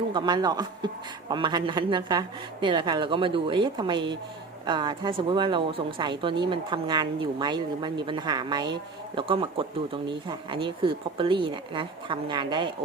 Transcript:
ยุ่งกับมันหรอก ประมาณนั้นนะคะเนี่ยแหละค่ะเราก็มาดู เอ๊ะทำไมถ้าสมมุติว่าเราสงสัยตัวนี้มันทำงานอยู่ไหม หรือมันมีปัญหาไหม เราก็มากดดูตรงนี้ค่ะ อันนี้คือ properly เนี่ยนะทำงานได้